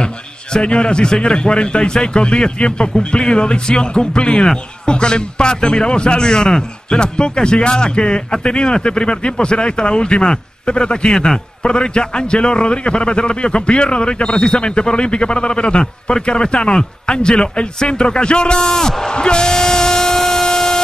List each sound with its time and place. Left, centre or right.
0.0 s a sound: left
1.2 s a man's voice: left
11.1 s a man's voice: left
18.7 s a man's voice: centre
19.4 s a sound: centre
20.4 s vehicle: centre